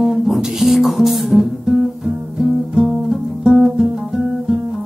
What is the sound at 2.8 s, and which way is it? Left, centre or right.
Music, centre.